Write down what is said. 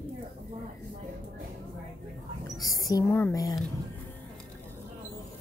Seymour Mann.